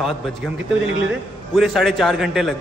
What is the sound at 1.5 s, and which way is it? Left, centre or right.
A man's voice, centre.